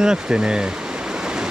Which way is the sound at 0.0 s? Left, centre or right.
Centre.